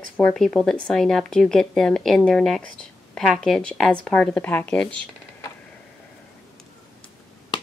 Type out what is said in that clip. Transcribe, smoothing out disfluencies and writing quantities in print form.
Four people that sign up do get them in their next package as part of the package.